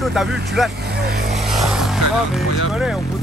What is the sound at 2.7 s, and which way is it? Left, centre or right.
Speech, centre.